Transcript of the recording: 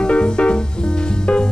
(no speech)